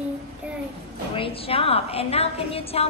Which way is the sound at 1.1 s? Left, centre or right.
Centre.